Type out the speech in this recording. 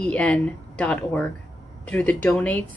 through the Donate